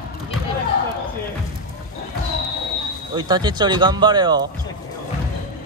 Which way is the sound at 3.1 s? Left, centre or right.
Centre.